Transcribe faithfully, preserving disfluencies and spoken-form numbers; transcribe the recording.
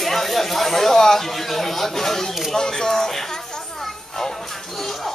係咪啊？好。